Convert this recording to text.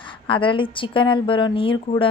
ಅದರಲ್ಲಿ ಚಿಕನಲ್ಲಿ ಬರೋ ನೀರು ಕೂಡ.